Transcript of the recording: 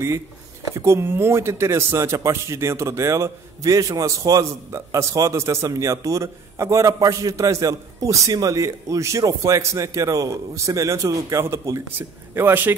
Ficou muito interessante a parte de dentro dela. Vejam as rodas dessa miniatura. Agora a parte de trás dela. Por cima ali, o Giroflex, né, que era o semelhante ao do carro da polícia. Eu achei